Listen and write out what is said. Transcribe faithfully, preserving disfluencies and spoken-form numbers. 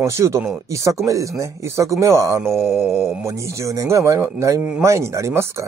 このシュートの一作目ですね。一作目は、あのー、もうにじゅうねんぐらい前の、前になりますか。